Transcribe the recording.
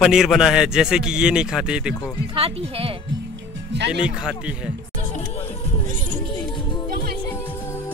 पनीर बना है, जैसे कि ये नहीं खाते, देखो। खाती है। ये नहीं खाती है।